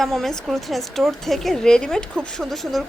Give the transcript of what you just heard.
Moments clothing store থেকে readymade খুব সুন্দর সুন্দর।